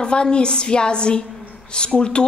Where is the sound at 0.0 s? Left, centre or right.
Left.